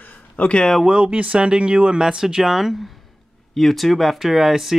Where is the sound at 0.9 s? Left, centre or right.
Right.